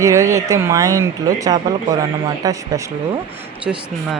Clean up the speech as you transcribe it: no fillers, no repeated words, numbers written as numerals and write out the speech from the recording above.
ఈరోజు అయితే మా ఇంట్లో చేపల కూర అన్నమాట స్పెషల్. చూస్తున్నారు.